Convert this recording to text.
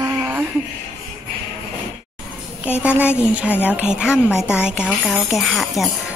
記得呢，現場有其他唔係帶狗狗嘅客人。